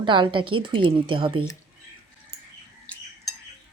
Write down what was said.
ডালটাকে ধুয়ে নিতে হবে।